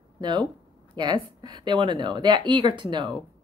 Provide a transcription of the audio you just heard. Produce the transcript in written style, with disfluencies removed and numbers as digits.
No? Yes? They want to know. They are eager to know.